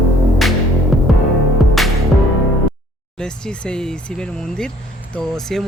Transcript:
এসেছি সেই শিবের মন্দির। তো সে।